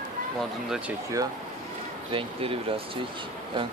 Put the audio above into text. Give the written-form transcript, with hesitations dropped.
Modunda çekiyor. Renkleri biraz çek. Ön